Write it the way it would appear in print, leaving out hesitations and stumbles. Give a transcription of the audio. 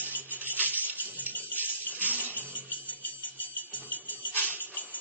(no speech)